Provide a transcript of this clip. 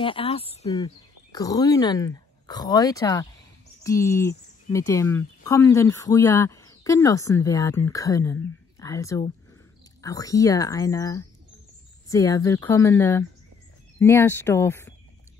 Der ersten grünen Kräuter, die mit dem kommenden Frühjahr genossen werden können. Also auch hier eine sehr willkommene Nährstoff.